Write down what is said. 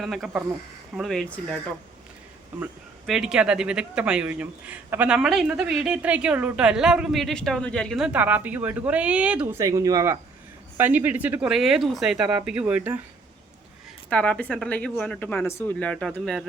എന്നൊക്കെ പറഞ്ഞു. നമ്മൾ മേടിച്ചില്ല കേട്ടോ. നമ്മൾ മേടിക്കാതെ അതിവിദഗ്ധമായി കഴിഞ്ഞു. അപ്പം നമ്മുടെ ഇന്നത്തെ വീഡിയോ ഇത്രയൊക്കെ ഉള്ളൂ കേട്ടോ. എല്ലാവർക്കും വീഡിയോ ഇഷ്ടമാവെന്ന് വിചാരിക്കുന്നു. തെറാപ്പിക്ക് പോയിട്ട് കുറേ ദിവസമായി കുഞ്ഞുവാവ പനി പിടിച്ചിട്ട് കുറേ ദിവസമായി തെറാപ്പിക്ക് പോയിട്ട്. തെറാപ്പി സെൻറ്ററിലേക്ക് പോകാനൊട്ട് മനസ്സും ഇല്ല കേട്ടോ. അതും വേറെ.